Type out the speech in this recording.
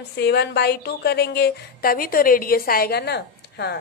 7/2 करेंगे तभी तो रेडियस आएगा ना। हाँ।